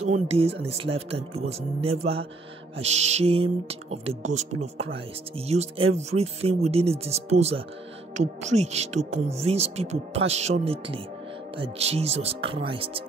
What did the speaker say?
Own days and his lifetime, he was never ashamed of the gospel of Christ. He used everything within his disposal to preach, to convince people passionately that Jesus Christ